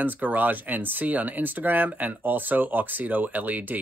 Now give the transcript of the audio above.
Garage NC on Instagram and also Auxito LED.